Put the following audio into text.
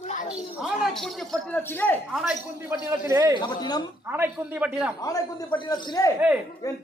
ஆனைக்குஞ்சி பட்டினத்திலே. ஆனைக்குந்தி பட்டினத்திலே. பட்டினம். ஆனைக்குந்தி பட்டினம். ஆனைக்குந்தி பட்டினத்திலே ஏய். என்.